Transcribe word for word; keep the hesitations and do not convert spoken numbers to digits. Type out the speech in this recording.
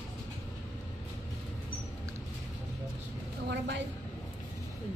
I wanna buy.